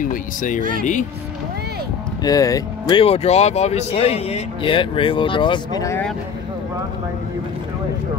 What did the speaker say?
What you see around here. Yeah, rear wheel drive, obviously. Yeah, rear wheel drive. Spin around.